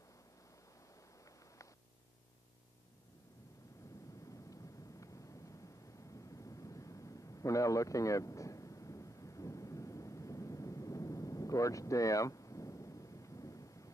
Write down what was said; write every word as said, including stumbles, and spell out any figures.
We're now looking at Gorge Dam.